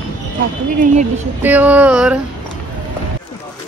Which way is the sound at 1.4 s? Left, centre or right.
Centre.